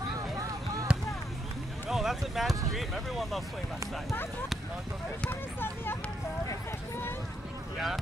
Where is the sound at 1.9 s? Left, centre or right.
Centre.